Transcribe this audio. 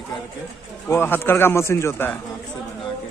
करके। वो हथकरघा मशीन जो होता है। हाथ से बना के।